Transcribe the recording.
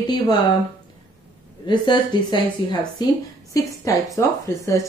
Research designs you have seen, 6 types of research.